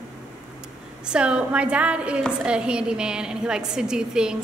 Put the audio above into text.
So my dad is a handyman and he likes to do things.